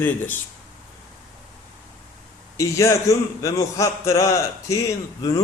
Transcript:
Biridir. İyyâküm ve muhakkıratin.